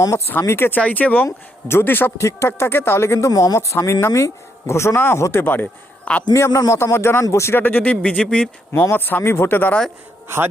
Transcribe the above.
মোহাম্মদ শামিকে চাইছে এবং যদি সব ঠিকঠাক থাকে তাহলে কিন্তু মোহাম্মদ শামির নামই ঘোষণা হতে পারে। আপনি আপনার মতামত জানান, বসিরহাটে যদি বিজেপির মোহাম্মদ শামি ভোটে দাঁড়ায়।